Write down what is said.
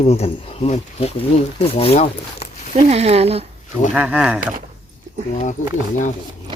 มึงท่านมันหกนี่คือหัวเงา 055เนาะ 055ครับ หัวคือหัวเงา